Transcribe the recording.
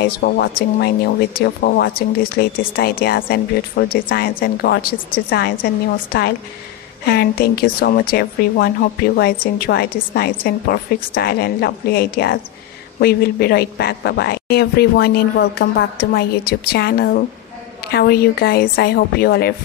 Guys, for watching my new video, for watching these latest ideas and beautiful designs and gorgeous designs and new style. And thank you so much everyone. Hope you guys enjoy this nice and perfect style and lovely ideas. We will be right back. Bye bye everyone, and welcome back to my YouTube channel. How are you guys? I hope you all are